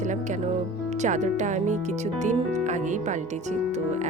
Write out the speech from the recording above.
কেন চাদরটা আমি কিছুদিন আগেই পাল্টেছি, তো।